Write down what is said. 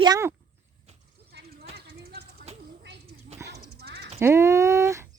ยง เออ